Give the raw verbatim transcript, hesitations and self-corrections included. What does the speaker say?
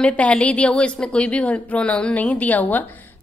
हमें पहले ही दिया हुआ, इसमें कोई भी प्रोनाउन नहीं दिया हुआ।